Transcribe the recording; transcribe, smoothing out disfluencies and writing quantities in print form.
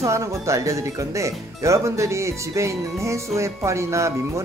하는 것도 알려드릴 건데, 여러분들이 집에 있는 해수 해파리나 민물